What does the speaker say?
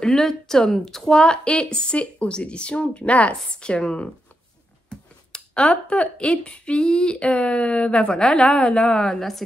Le tome 3 et c'est aux éditions du Masque. Hop, et puis, bah voilà, là c'est